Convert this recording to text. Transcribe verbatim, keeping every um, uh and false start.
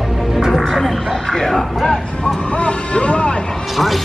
Lieutenant back here. Back! You're right. I